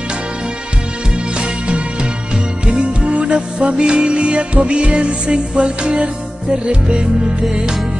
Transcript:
Que ninguna familia comience en cualquier de repente.